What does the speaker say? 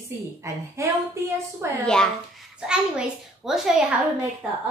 And healthy as well. Yeah. So anyways, we'll show you how to make the